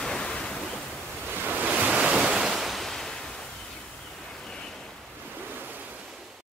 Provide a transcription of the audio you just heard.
(no speech)